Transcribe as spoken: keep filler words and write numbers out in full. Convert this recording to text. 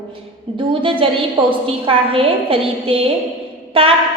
दूध जरी पौष्टिक आहे तरी ते ताप.